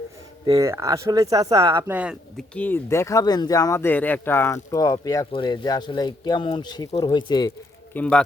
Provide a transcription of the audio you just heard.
তে আসলে চাচা আপনি কি দেখাবেন যে আমাদের একটা টপ ইয়া করে যে আসলে কেমন শিকড় হয়েছে কিংবা।